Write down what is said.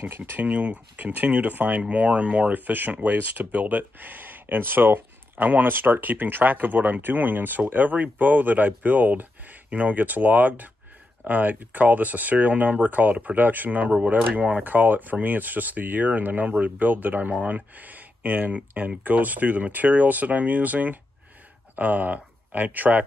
Can continue to find more and more efficient ways to build it. And so I want to start keeping track of what I'm doing. And so every bow that I build, you know, gets logged. Call this a serial number, call it a production number, whatever you want to call it. For me, it's just the year and the number of build that I'm on, and goes through the materials that I'm using. I track